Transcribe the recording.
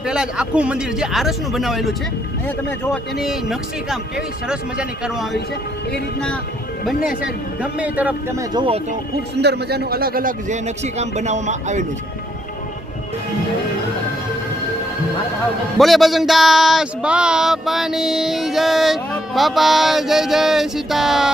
પહેલાં જ આખું મંદિર જે આરસનું બનાવેલું છે. અહીંયા તમે જુઓ, તેની નકશીકામ કેવી સરસ મજાની કરવામાં આવી છે. એ રીતના બંને સાઈડ ગમે એ તરફ તમે જુઓ તો ખૂબ સુંદર મજાનું અલગ અલગ જે નકશીકામ બનાવવામાં આવેલું છે. બોલે બજરંગદાસ બાપાની જય, બાપા જય જય સીતા.